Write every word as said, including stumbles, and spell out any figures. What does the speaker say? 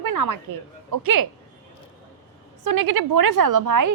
আমাকে, ওকে? So negative ভরে ফেলো ভাই।